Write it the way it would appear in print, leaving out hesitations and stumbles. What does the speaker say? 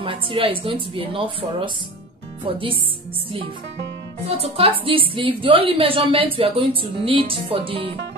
Material is going to be enough for us for this sleeve. So to cut this sleeve, the only measurement we are going to need for the